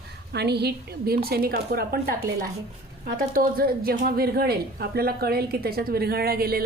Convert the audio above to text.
आणि ही भीमसेनी कापूर आपण टाकलेला आहे. आता तो जेव्हा विरघळेल, आपल्याला कळेल की त्याच्यात विरघळला गेलेला.